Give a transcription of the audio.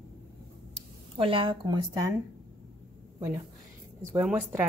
Hola, ¿cómo están? Bueno, les voy a mostrar.